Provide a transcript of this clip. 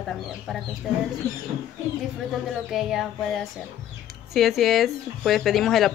También, para que ustedes disfruten de lo que ella puede hacer. Sí, así es. Pues pedimos el